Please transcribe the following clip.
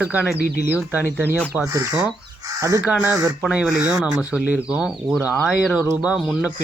அதுக்கான டீட்டெயிலையும் தனித்தனியாக பார்த்துருக்கோம். அதுக்கான விற்பனை விலையும் நம்ம சொல்லியிருக்கோம். ஒரு 1000 ரூபாய் முன்ன.